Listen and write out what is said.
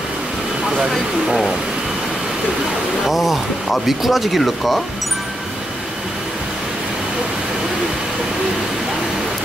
미꾸라지? 어. 미꾸라지 기를까?